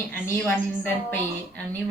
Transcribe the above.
อันนี้วันเดือนปี อันนี้